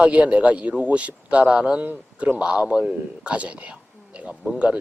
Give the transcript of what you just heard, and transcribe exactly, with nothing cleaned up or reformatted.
내가 이루고 싶다라는 그런 마음을 가져야 돼요. 내가 뭔가를.